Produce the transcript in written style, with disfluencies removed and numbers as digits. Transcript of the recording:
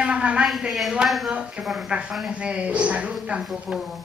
Tenemos a Maite y a Eduardo, que por razones de salud tampoco